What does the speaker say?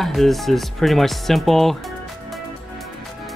This is pretty much simple.